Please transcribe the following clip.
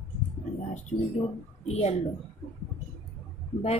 Last में 2 yellow. Back.